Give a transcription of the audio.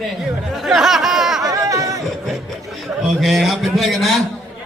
โอเคครับเป็นเพื่อนกันนะ